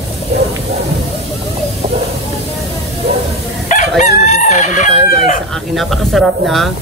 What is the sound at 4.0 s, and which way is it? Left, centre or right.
Chicken, left.